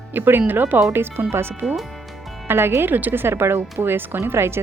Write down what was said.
ఇప్పుడు ఇందులో పావు టీ స్పూన్ పసుపు, అలాగే రుచికి సరిపడా ఉప్పు వేసుకొని ఫ్రై.